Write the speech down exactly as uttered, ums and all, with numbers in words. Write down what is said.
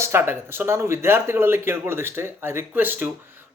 Start ಆಗುತ್ತೆ. So ನಾನು ವಿದ್ಯಾರ್ಥಿಗಳಲ್ಲಿ ಕೇಳ್ಕೊಳ್ಳೋದಿಷ್ಟೇ, I request you.